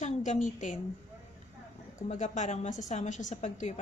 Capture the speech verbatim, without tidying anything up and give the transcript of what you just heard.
Siyang gamitin. Kumbaga parang masasama siya sa pagtuyo.